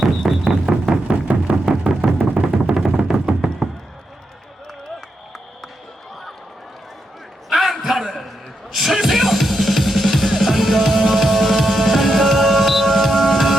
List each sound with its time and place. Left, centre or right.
0.0 s music: centre
1.0 s music: right
1.6 s music: centre
7.5 s a sound: centre
8.7 s music: centre